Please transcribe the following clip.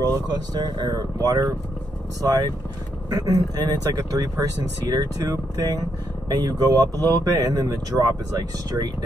Roller coaster or water slide, and it's like a 3-person cedar tube thing, and you go up a little bit and then the drop is like straight down.